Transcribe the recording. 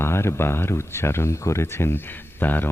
বারবার উচ্চারণ করেছেন তার।